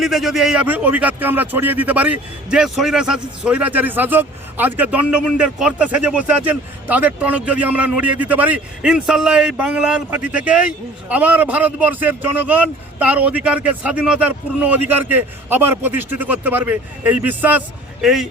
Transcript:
দিল্লিতে যদি এই অভিঘাতকে আমরা ছড়িয়ে দিতে পারি, যে স্বৈরাচারী শাসক আজকে দণ্ডমুণ্ডের কর্তা সেজে বসে আছেন, তাদের টনক যদি আমরা নড়িয়ে দিতে পারি, ইনশাল্লাহ এই বাংলার মাটি থেকেই আবার ভারতবর্ষের জনগণ তার অধিকারকে, স্বাধীনতার পূর্ণ অধিকারকে আবার প্রতিষ্ঠিত করতে পারবে। এই বিশ্বাস, এই।